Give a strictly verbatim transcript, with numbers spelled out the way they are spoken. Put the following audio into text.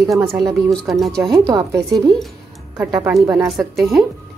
का मसाला भी यूज़ करना चाहे तो आप वैसे भी खट्टा पानी बना सकते हैं।